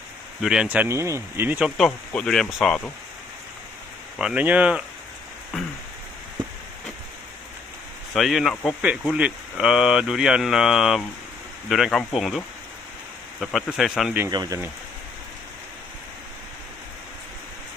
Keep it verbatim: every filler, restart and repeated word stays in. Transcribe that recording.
Durian cani ni. Ini contoh pokok durian besar tu. Maknanya saya nak kopek kulit uh, durian uh, durian kampung tu. Lepas tu saya sandingkan macam ni.